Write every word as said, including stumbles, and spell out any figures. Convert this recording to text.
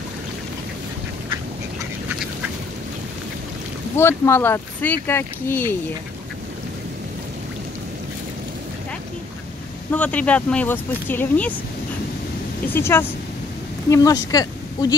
Вот молодцы какие! Ну вот, ребят, мы его спустили вниз. И сейчас немножко